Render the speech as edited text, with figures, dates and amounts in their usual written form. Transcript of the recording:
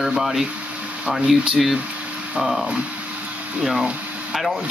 Everybody on YouTube. You know, I don't